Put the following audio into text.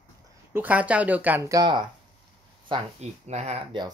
ลูกค้าเจ้าเดียวกันก็ สั่งอีกนะฮะเดี๋ยว